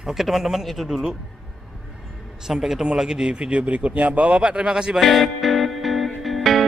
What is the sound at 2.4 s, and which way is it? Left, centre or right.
Speech, centre.